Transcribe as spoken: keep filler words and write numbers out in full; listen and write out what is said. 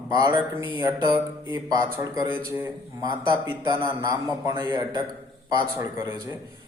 બાળકની અટક એ પાછળ કરે છે, માતા પિતાના નામમાં પણ એ અટક પાછળ કરે છે.